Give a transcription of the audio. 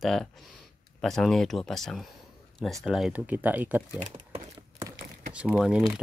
Kita pasangnya ya dua pasang. Nah, setelah itu kita ikat ya. Semuanya ini sudah.